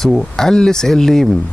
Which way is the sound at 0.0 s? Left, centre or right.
Centre.